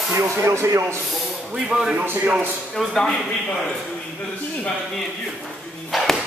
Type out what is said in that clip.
Heels, heels, heels. We voted. Heels, heels. It was Don. We voted. This is about me and you.